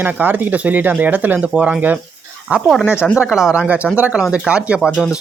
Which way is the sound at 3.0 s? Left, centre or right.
Centre.